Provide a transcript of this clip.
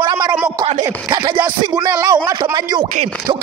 Maromo kode kata jasigu ne lawo ng'ato majuki to.